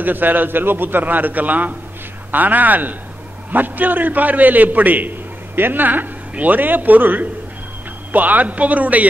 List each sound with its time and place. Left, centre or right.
0.0 s a man's voice: right